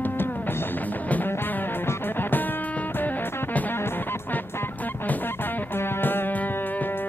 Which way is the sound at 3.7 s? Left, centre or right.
Left.